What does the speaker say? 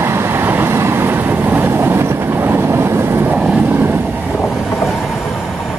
(no speech)